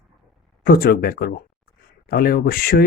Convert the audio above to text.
প্রচুরক বের করব। তাহলে অবশ্যই।